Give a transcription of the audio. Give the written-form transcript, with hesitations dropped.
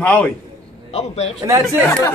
Howie. I'm a bitch. And that's it.